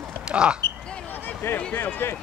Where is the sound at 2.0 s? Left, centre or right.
Left.